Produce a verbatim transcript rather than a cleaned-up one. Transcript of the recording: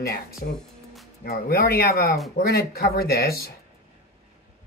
Next. So, no, we already have a, we're gonna cover this.